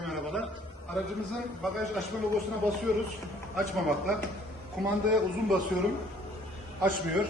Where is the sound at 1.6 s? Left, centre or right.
Centre.